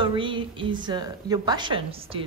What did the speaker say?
Is your passion still.